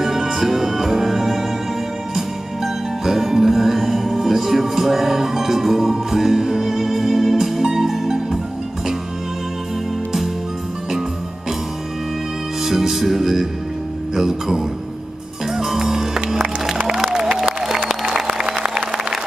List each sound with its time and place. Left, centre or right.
0.0 s music: centre
12.6 s music: centre
14.1 s speech: centre
15.5 s music: centre; by 19.1 s right